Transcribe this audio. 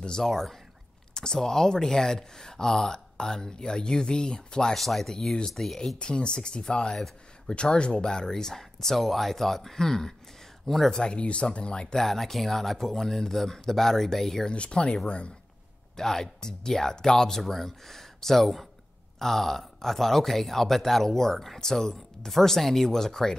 Bizarre. So I already had a UV flashlight that used the 1865 rechargeable batteries. So I thought, I wonder if I could use something like that. And I came out and I put one into the battery bay here, and there's plenty of room. Yeah, gobs of room. So I thought, okay, I'll bet that'll work. So the first thing I needed was a cradle.